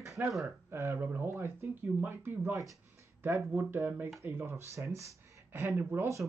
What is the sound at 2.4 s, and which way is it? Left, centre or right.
Speech, right.